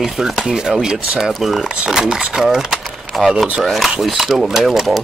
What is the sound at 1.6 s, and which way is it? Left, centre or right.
Speech, centre.